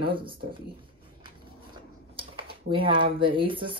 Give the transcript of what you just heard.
Nose is stuffy. We have the Ace of